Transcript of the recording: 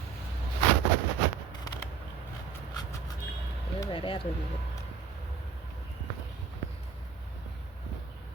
இது வேறையாக இருக்குது.